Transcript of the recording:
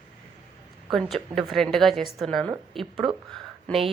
కొంచెం డిఫరెంట్గా చేస్తున్నాను. ఇప్పుడు నెయ్యి.